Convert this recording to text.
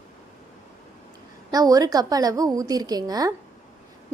நான் 1 கப் அளவு ஊற்றிருக்கேங்க.